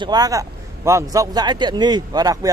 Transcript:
Cho các bác ạ. Vâng, rộng rãi tiện nghi và đặc biệt.